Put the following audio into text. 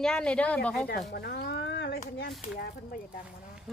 ญาณในเด้อบอกของข่อย ดังบ่เนาะเลยสัญญาณเสียเพิ่นบ่อยากดังบ่เนาะ